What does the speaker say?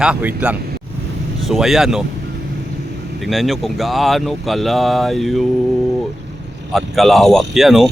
Ha, wait lang. So ayan oh. Tingnan nyo kung gaano kalayo at kalawak yan oh.